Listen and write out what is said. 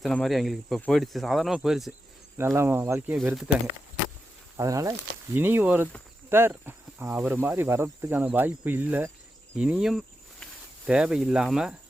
மாதிரி அவங்களுக்கு இப்போ போயிடுச்சு, சாதாரணமாக போயிடுச்சு. நல்லா வாழ்க்கையை வெறுத்துட்டாங்க. அதனால் இனி ஒருத்தர் அவர் மாதிரி வர்றதுக்கான வாய்ப்பு இல்லை. இனியும் தேவையில்லாமல்.